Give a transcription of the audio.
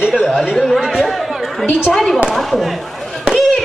ಅಲಿಗಳು ನೋಡಿದ್ಯಾ? ನಿಜ ನಿಮ್ಮ ಮಾತು. ಈ.